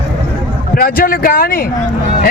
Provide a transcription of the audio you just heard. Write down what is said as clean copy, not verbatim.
ప్రజలు కానీ.